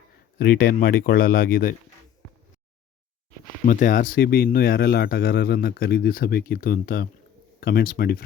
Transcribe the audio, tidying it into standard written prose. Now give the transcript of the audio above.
Retain ಮಾಡಿಕೊಳ್ಳಲಾಗಿದೆ. ಮತ್ತು RCB ಇನ್ನೂ ಯಾರೆಲ್ಲ ಆಟಗಾರರನ್ನು ಖರೀದಿಸಬೇಕಿತ್ತು ಅಂತ ಕಮೆಂಟ್ಸ್ ಮಾಡಿ.